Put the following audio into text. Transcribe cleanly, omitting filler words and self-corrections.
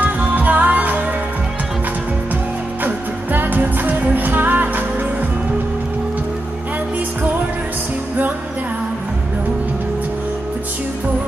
Long Island, but the backyards where they're hiding, and these corners seem run down and old. But you.